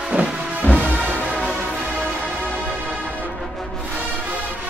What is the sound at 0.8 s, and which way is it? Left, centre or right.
Music, left.